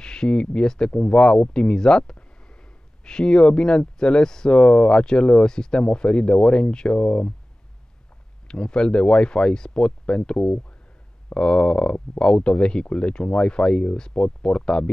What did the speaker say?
Și este cumva optimizat. Și, bineînțeles, acel sistem oferit de Orange, un fel de Wi-Fi spot pentru autovehicul, deci un Wi-Fi spot portabil.